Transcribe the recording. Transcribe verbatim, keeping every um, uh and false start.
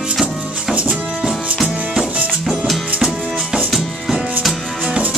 (no speech)